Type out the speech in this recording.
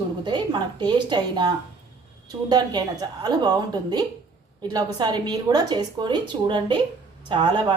ఉడుకుతాయి. మనకు టేస్ట్ అయినా చూడ్డానికైనా చాలా బాగుంటుంది. ఇట్లా ఒకసారి మీరు కూడా చేసుకొని చూడండి, చాలా బాగా.